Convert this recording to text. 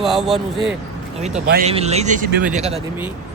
આવવાનું છે. હવે તો ભાઈ આવીને લઈ જાય છે બે બે દેખાતા ગમે.